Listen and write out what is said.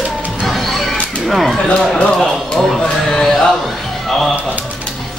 לא, לא, אהרון. אהרון.